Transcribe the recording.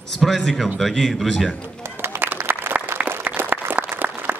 С праздником, дорогие друзья!